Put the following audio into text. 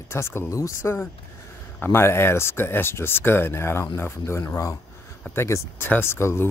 Tuscaloosa? I might add a extra scu in there. I don't know if I'm doing it wrong. I think it's Tuscaloosa.